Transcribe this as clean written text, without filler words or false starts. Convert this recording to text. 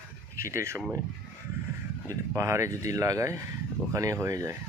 শীতের সময় যদি পাহাড়ে যদি লাগায় ওখানে হয়ে যায়।